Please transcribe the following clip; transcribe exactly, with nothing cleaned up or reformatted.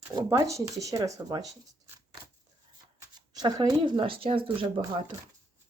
Обачність і ще раз обачність. Шахраїв в наш час дуже багато.